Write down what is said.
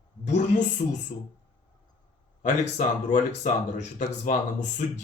Бурнусусу Олександру Олександровичу, так званому судді.